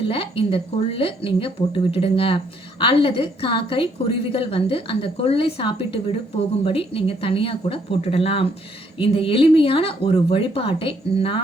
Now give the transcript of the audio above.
இந்த கொள்ளு நீங்கள் போட்டு விட்டுடுங்க. அல்லது காக்கை குருவிகள் வந்து அந்த கொள்ளை சாப்பிட்டு விடு போகும்படி நீங்கள் தனியாக கூட போட்டுடலாம். இந்த எளிமையான ஒரு வழிபாட்டை